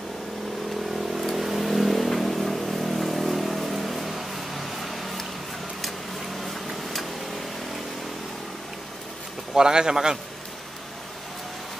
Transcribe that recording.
Kerupuk orangnya saya makan.